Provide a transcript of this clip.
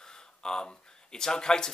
It's okay to